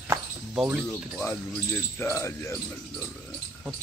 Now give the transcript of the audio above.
बावली। 5 बजे चाय आ जाए मेरे।